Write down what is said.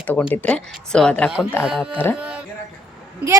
ತೊಗೊಂಡಿದ್ರೆ, so ಅದ್ರ ಕುಂತ ಆಡತ್ತಾರ.